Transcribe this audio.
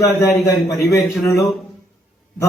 గారి పర్యవేక్షణలో.